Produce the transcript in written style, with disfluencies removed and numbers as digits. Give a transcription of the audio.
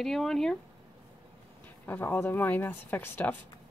Video on here of all of my Mass Effect stuff.